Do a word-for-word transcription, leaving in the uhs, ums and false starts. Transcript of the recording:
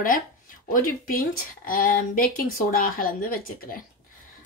ஒரு pinch baking soda கலந்து வச்சுக்கிறேன்.